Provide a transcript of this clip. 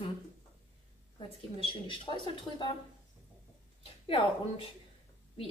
Jetzt geben wir schön die Streusel drüber. Ja, und wie